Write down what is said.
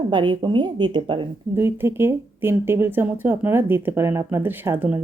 বাড়িয়ে কমিয়ে দিতে পারেন। 2 থেকে 3 টেবিল চামচও আপনারা দিতে পারেন আপনাদের স্বাদ অনুযায়ী।